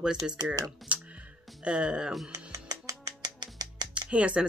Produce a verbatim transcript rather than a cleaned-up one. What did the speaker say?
What is this, girl? Um, hand sanitizer.